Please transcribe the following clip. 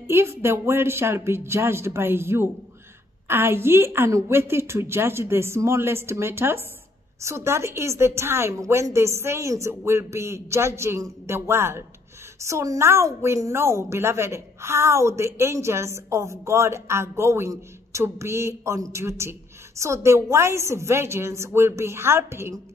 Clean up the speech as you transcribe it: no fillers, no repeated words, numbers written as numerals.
If the world shall be judged by you, are ye unworthy to judge the smallest matters? So that is the time when the saints will be judging the world. So now we know, beloved, how the angels of God are going to be on duty. So the wise virgins will be helping.